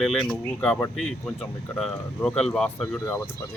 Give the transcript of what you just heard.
నువ్వు కాబట్టి కొంచెం ఇక్కడ లోకల్ వాస్తవ్యుడు కాబట్టి.